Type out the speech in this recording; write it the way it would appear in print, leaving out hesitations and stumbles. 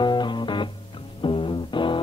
(no speech)